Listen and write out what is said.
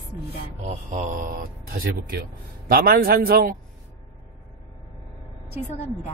어허, 다시 해볼게요. 남한산성. 죄송합니다.